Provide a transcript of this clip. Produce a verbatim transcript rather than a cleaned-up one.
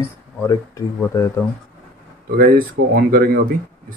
और एक ट्रिक बता देता हूँ। तो गाइस इसको ऑन करेंगे अभी।